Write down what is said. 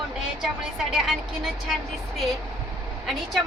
याच्यामुळे साडी आणखीनच छान दिसते आणि हिच्या.